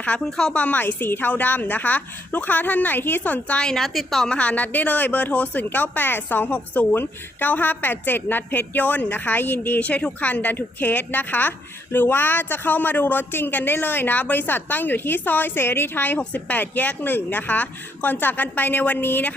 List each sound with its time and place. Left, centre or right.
0.3 s a woman's voice: centre
0.5 s a woman's voice: left
3.6 s a woman's voice: centre
4.4 s a woman's voice: left